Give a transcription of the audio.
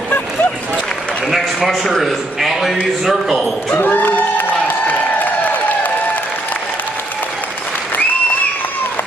The next musher is Allie Zirkle, Two Rivers, Alaska.